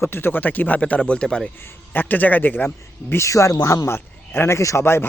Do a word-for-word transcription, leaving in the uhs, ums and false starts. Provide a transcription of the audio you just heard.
একত্রিত কথা কীভাবে তারা বলতে পারে? একটা জায়গায় দেখলাম বিশ্ব আর মোহাম্মদ এরা নাকি সবাই।